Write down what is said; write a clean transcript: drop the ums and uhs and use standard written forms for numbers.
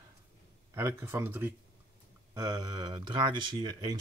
Elke van de drie draadjes hier één.